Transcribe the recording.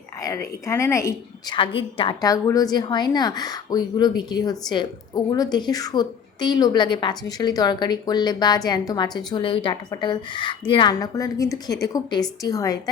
আর এখানে না এই শাকের ডাঁটাগুলো যে হয় না, ওইগুলো বিক্রি হচ্ছে। ওগুলো দেখে সত্যিই লোভ লাগে। পাঁচমিশালি তরকারি করলে বা জ্যান্ত মাছের ঝোলে ওই ডাঁটা ফাটা দিয়ে রান্না করলে কিন্তু খেতে খুব টেস্টি হয়। তাই।